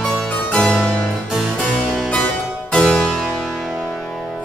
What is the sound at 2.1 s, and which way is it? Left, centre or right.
Harpsichord, centre.